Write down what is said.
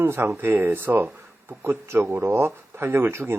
상태에서 붓끝 쪽으로 탄력을 죽인.